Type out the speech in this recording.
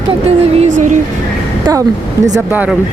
По телевізорі. Там незабаром.